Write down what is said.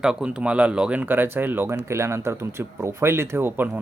टाकून तुम्हाला log in करायचं आहे. लॉग इन केल्यानंतर तुमची प्रोफाईल इथे ओपन होणार.